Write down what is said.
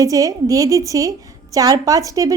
ভেজে দিয়ে দিচ্ছি 4-5 টেবিল।